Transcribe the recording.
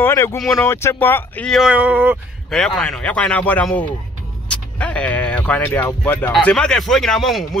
Wɔn egu mu no kyebɔ yoo. Yɛ kwan no, yɛ kwan no abɔ dam o. Kwan no de abɔ dam. Sɛ Margaret foɔ nyinaa mo ho.